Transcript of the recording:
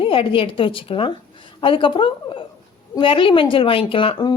எழுதி எடுத்து வச்சுக்கலாம். அதுக்கப்புறம் விரலி மஞ்சள் வாங்கிக்கலாம்.